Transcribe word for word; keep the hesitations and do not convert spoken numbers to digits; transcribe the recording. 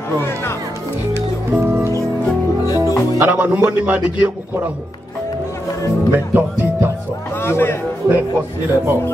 Hari abantu mbona Imana igiye gukoraho. Metotitaso. Rekosirebo.